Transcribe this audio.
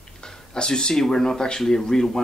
As you see, we're not actually a real